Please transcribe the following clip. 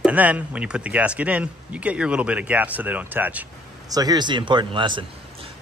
And then when you put the gasket in, you get your little bit of gap so they don't touch. So here's the important lesson.